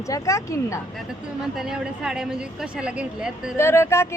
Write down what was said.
काकींना. आता तुम्ही म्हणता ना एवढ्या साड्या म्हणजे कशाला घेतल्या, तर तर काकी.